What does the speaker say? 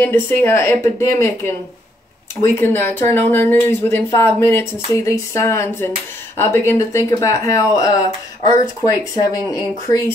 To see how epidemic, and we can turn on our news within 5 minutes and see these signs. And I begin to think about how earthquakes have increased.